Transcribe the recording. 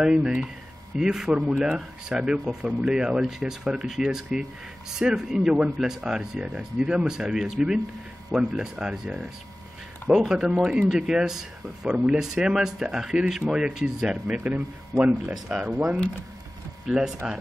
اینه یه فرموله سابق و فرموله اول چی است؟ فرقش است که صرف اینجا 1 plus r زیاده است، دیگه مساوی است. ببین، 1 plus r زیاده است. با او خاطر ما اینجا که است فرموله same است، آخرش ما یک چیز ضرب می‌کنیم، 1 plus r، 1 plus r.